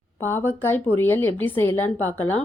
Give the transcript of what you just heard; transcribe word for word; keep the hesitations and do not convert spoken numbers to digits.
பாவக்காய் பொரியல் எப்படி செய்யலான்னு பார்க்கலாம்.